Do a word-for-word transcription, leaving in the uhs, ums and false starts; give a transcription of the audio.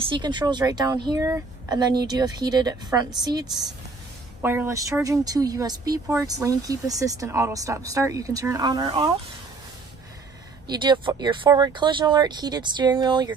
C controls right down here, and then you do have heated front seats, wireless charging, two U S B ports, lane keep assist, and auto stop start. You can turn on or off. You do have your forward collision alert, heated steering wheel, your